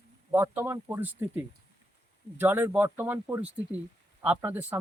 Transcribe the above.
বর্তমান পরিস্থিতি, জলের বর্তমান পরিস্থিতি আপনাদের সামনে।